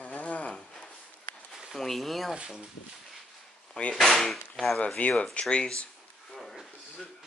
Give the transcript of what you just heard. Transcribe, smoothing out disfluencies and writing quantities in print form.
Oh. We have a view of trees. Alright, this is it.